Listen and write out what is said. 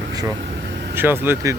Що час летить.